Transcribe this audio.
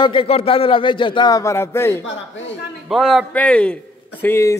Que cortando la mecha estaba para Pey. Para Pey. Voy a Pey. Si.